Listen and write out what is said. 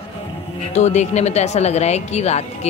तो देखने में तो ऐसा लग रहा है कि रात के।